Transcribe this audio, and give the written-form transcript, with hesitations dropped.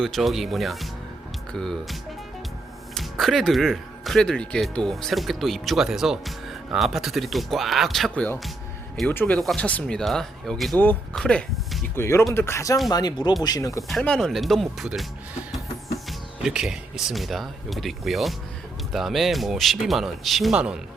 저기 뭐냐, 그 크레들 이렇게 또 새롭게 또 입주가 돼서 아파트들이 또 꽉 찼고요. 이쪽에도 꽉 찼습니다. 여기도 크레 있고요. 여러분들 가장 많이 물어보시는 그 8만원 랜덤 모프들 이렇게 있습니다. 여기도 있고요. 그 다음에 뭐 12만원, 10만원.